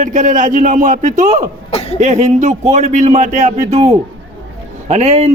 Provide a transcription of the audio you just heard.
આંબેડકરે રાજીનામું આપ્યું હતું એ હિન્દુ કોડ બિલ માટે આપ્યું હતું અને.